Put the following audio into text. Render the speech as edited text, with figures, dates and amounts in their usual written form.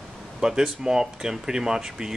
But this mop can pretty much be